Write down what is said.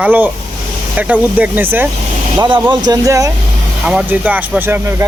ভালো একটা উদ্যোগ নিছে। দাদা বলছেন যে আমার যেহেতু আশপাশে আপনার।